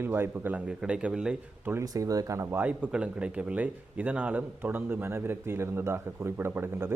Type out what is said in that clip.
வாய்ப்புகள் அங்கு கிடைக்கவில்லை, தொழில் செய்வதற்கான வாய்ப்புகளும் கிடைக்கவில்லை. இதனாலும் தொடர்ந்து மனவிரக்தியில் இருந்ததாக குறிப்பிடப்படுகின்றது.